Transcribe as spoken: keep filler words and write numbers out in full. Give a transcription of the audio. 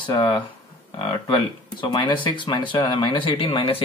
Twelve. So minus six minus minus eighteen minus.